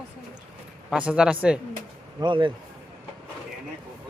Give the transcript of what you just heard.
5000 আছে?